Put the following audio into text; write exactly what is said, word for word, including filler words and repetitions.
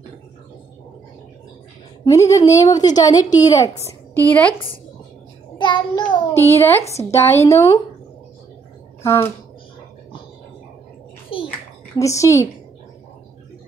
Vinny, the name of this dino T-Rex. T-Rex. Dino. T-Rex, dino. Huh. Sheep. The sheep.